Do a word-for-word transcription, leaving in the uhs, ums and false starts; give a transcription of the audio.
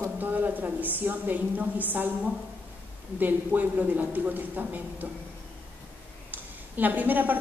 Con toda la tradición de himnos y salmos del pueblo del Antiguo Testamento. En la primera parte